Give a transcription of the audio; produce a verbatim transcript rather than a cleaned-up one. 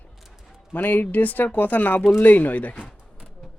মানে এই ড্রেসটার কথা না বললেই নয়। দেখেন।